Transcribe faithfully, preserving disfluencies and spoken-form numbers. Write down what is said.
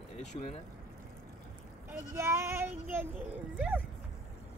شونه نه؟